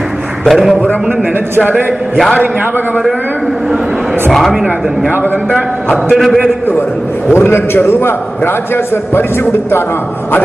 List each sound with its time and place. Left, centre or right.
0.5 s a man's voice: centre
4.3 s a man's voice: centre
6.1 s a man's voice: centre
7.3 s a man's voice: left